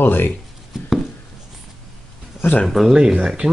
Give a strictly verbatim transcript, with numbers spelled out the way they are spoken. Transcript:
I don't believe that. Can